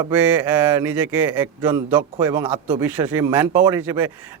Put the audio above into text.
নিজেকে একজন দক্ষ এবং আত্মবিশ্বাসী ম্যান পাওয়ার হিসেবে।